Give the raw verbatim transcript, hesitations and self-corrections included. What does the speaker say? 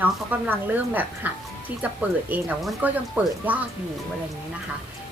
น้องเขากำลังเริ่มแบบหัดที่จะเปิดเองแต่ว่ามันก็ยังเปิดยากอยู่อะไรอย่างเงี้ยนะคะ